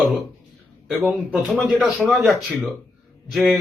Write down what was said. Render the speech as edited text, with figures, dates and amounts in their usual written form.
এবং প্রথমে যেটা শোনা যাচ্ছিল যে